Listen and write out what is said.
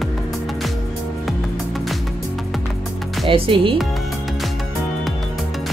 ऐसे ही।